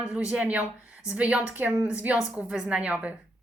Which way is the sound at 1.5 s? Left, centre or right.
Right.